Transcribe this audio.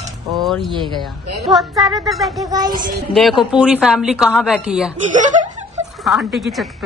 और ये गया। बहुत सारे उधर बैठे गाइस। देखो पूरी फैमिली कहाँ बैठी है, आंटी की छत पे।